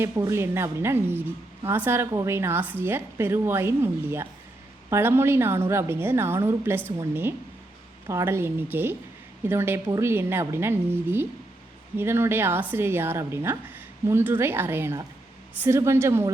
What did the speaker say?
பொருள் என்ன அப்படின்னா நீதி. ஆசாரக்கோவையின் ஆசிரியர் பெருவாயின் முள்ளியார். பழமொழி 400 அப்படிங்கிறது 400 + 1 பாடல் எண்ணிக்கை. இதனுடைய பொருள் என்ன அப்படின்னா நீதி. இதனுடைய ஆசிரியர் யார் அப்படின்னா முன்றுறை அரையனார். சிறுபஞ்ச மூல.